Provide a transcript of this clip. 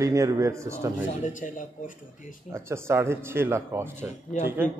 Linear wait system है। 6.5 lakh cost होती है इसकी। अच्छा, 6.5 लाख कॉस्ट है, ठीक है।